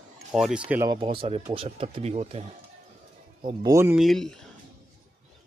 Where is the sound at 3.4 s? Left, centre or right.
Centre.